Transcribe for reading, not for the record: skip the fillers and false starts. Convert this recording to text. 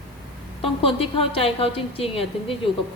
ต้องคนที่เข้าใจเขาจริงๆอ่ะถึงจะอยู่กับ